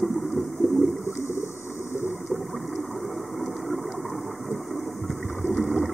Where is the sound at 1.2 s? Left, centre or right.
Left.